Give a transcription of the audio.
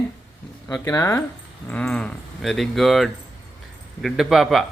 ఓకేనా? Very good, good పాప.